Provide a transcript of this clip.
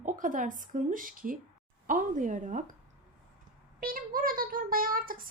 O kadar sıkılmış ki ağlayarak "Benim burada durmaya artık